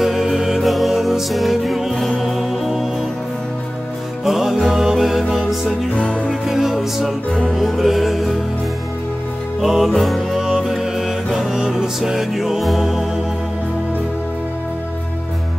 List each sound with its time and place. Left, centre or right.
0.0 s music: centre
4.2 s music: centre
5.9 s music: left
6.2 s music: centre
7.2 s music: left
7.5 s music: centre
9.6 s music: centre
9.9 s music: centre